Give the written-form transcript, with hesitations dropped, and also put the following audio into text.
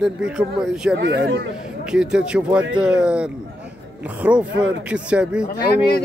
بكم جميعا. كي تشوفوا هاد الخروف الكسابي أو.